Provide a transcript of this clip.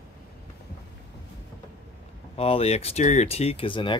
All the exterior teak is in